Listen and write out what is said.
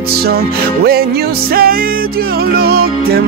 Song when you said you looked.